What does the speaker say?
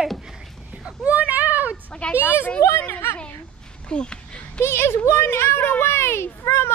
One out. Like he is one out. He is one out away from